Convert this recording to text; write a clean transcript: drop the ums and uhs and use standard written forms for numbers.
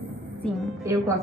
Sim, eu gosto.